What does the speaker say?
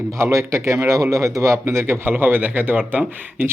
ভালো একটা ক্যামেরা হলে হয়তো বা আপনাদেরকে ভালোভাবে দেখাতে পারতাম।